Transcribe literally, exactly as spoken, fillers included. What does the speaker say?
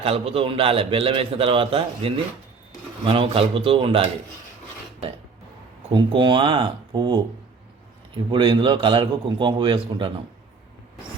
కలుపుతూ ఉండాలి. బెల్లం వేసిన తర్వాత దీన్ని మనం కలుపుతూ ఉండాలి. కుంకుమ పువ్వు, ఇప్పుడు ఇందులో కలర్కు కుంకుమ పువ్వు వేసుకుంటున్నాం.